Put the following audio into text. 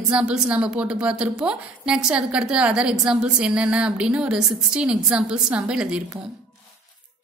Examples நம்ம போட்டு பார்த்துருப்போம். நெக்ஸ்ட் அதுக்கடுத்து அதர் எக்ஸாம்பிள்ஸ் என்னென்ன அப்படின்னு ஒரு 16 எக்ஸாம்பிள்ஸ் நம்ம எழுதியிருப்போம்.